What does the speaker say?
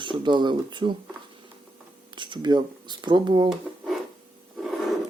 Що дали оцю, щоб я спробував.